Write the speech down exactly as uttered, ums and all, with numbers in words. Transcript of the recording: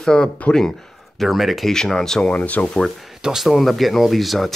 Uh, putting their medication on, so on and so forth, they'll still end up getting all these uh,